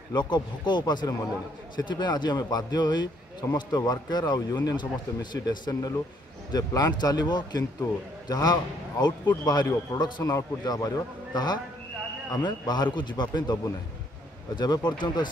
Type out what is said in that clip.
ଲୋକ ଭୋକ ଉପାସରେ ମଲେଣି। ସେଥିପାଇଁ ଆଜି ଆମେ ବାଧ୍ୟ ହୋଇ ସମସ୍ତ ୱାର୍କର ଆଉ ୟୁନିୟନ ସମସ୍ତେ ମିଶି ଡେସିସନ୍ ନେଲୁ ଯେ ପ୍ଲାଣ୍ଟ ଚାଲିବ, କିନ୍ତୁ ଯାହା ଆଉଟପୁଟ୍ ବାହାରିବ, ପ୍ରଡକ୍ସନ୍ ଆଉଟପୁଟ୍ ଯାହା ବାହାରିବ, ତାହା ଆମେ ବାହାରକୁ ଯିବା ପାଇଁ ଦେବୁ ନାହିଁ। ଯେବେ ପର୍ଯ୍ୟନ୍ତ।